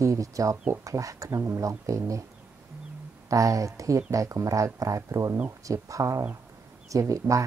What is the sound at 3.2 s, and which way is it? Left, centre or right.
Speech, right.